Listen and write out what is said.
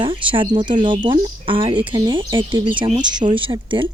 স্বাদ মতো লবণ আর এখানে 1 টেবিল চামচ সরিষার তেল।